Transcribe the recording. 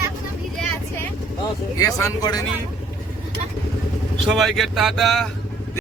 এ স্নান করেনি। সবাইকে টাটা।